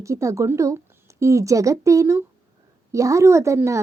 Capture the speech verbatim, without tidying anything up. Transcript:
ಚಕಿತಗೊಂಡು, ಈ ಜಗತ್ತೇನು? ಯಾರು ಅದನ್ನು?